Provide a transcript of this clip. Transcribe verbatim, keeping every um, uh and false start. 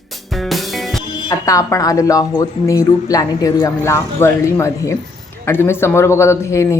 आता आपण आलेलो आहोत नेहरू प्लॅनेटेरियमला वरळीमध्ये आणि तुम्ही समोर बघत आहात हे.